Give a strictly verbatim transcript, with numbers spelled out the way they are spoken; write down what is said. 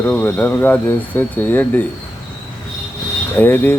విన్నర్గా చేస్తే చెయ్యండి. ఏది?